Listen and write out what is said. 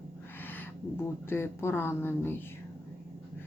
Бути поранений.